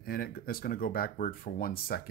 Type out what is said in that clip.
And it's going to go backward for 1 second.